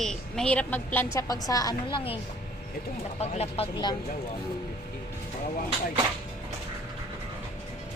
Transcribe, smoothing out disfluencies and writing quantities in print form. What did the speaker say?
Mahirap magplansya pag sa ano lang eh. Ito, Lapag-lapag lang. Maganda, 150. Mga 1.5.